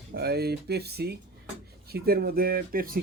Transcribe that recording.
এই পেপসি, শীতের মধ্যে পেপসি।